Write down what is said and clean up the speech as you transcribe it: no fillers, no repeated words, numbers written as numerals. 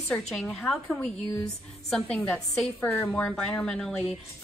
Researching how can we use something that's safer, more environmentally